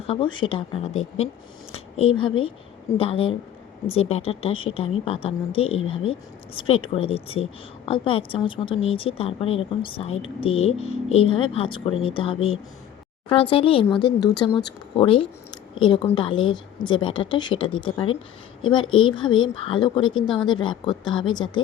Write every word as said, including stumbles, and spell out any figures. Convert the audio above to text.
দেখাবো সেটা আপনারা দেখবেন। এইভাবে ডালের যে ব্যাটারটা সেটা আমি পাতার মধ্যে এইভাবে স্প্রেড করে দিচ্ছি। অল্প এক চামচ মতো নিয়েছি, তারপরে এরকম সাইড দিয়ে এইভাবে ভাঁজ করে নিতে হবে। আপনারা চাইলে এর মধ্যে দু চামচ করে এরকম ডালের যে ব্যাটারটা সেটা দিতে পারেন। এবার এইভাবে ভালো করে কিন্তু আমাদের র্যাপ করতে হবে যাতে।